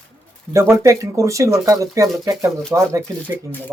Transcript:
Double packing करून silver कागद pack केला जातो अर्धा किलो पॅकिंग.